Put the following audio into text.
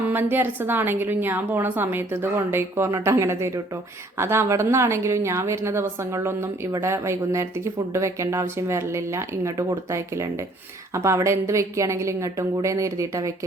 ചമ്മന്തി അരച്ചതാണെങ്കിലും ഞാൻ പോണ സമയത്ത് ഇത് കൊണ്ടുപോയിക്കോ പറഞ്ഞിട്ട് അങ്ങനെ തരും കേട്ടോ. അത് അവിടെ നിന്നാണെങ്കിലും ഞാൻ വരുന്ന ദിവസങ്ങളിലൊന്നും ഇവിടെ വൈകുന്നേരത്തേക്ക് ഫുഡ് വെക്കേണ്ട ആവശ്യം വരലില്ല, ഇങ്ങോട്ട് കൊടുത്തയക്കലുണ്ട്. അപ്പോൾ അവിടെ എന്ത് വെക്കുകയാണെങ്കിലും ഇങ്ങോട്ടും കൂടെ എന്ന് കരുതിയിട്ടാണ് വെക്കൽ.